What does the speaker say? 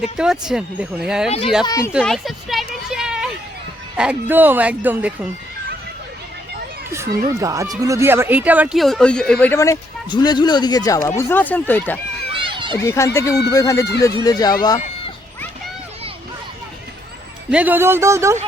দেখতে পাচ্ছেন? দেখুন, এখানে জিরাফ কিন্তু। Like, subscribe and share. একদম একদম। দেখুন কি সুন্দর গাছগুলো দিয়ে। আবার এইটা আবার কি ওই এটা মানে ঝুলে ঝুলে ওদিকে যাওয়া, বুঝতে পারছেন তো? এটা যেখান থেকে উঠবে এখান থেকে ঝুলে ঝুলে যাওয়া। নে, দোল দোল দোল দোল।